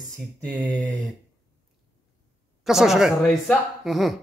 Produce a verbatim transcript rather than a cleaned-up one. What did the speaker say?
Sideed. Ka soo shaqee. Sarreysa. Mhm.